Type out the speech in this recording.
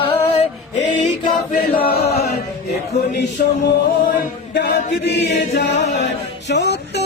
এই কাফেলায় এখনই সময় ডাক দিয়ে যায় সত্য।